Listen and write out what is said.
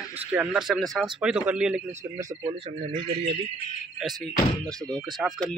उसके अंदर से हमने साफ़ सफाई तो कर ली है, लेकिन इसके अंदर से पॉलिश हमने नहीं करी अभी, ऐसे ही अंदर से धो के साफ़ कर ली।